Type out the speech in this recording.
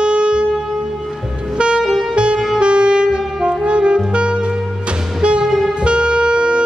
(no speech)